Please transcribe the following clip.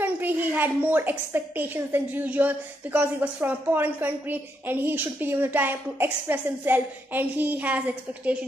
Country, he had more expectations than usual because he was from a foreign country and he should be given the time to express himself, and he has expectations.